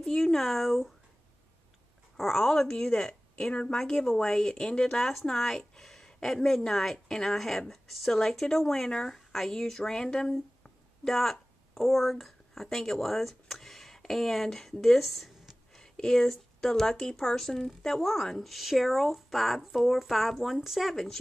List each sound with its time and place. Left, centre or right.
0.0 s speech: centre
2.1 s a woman's voice: centre
20.9 s a woman's voice: centre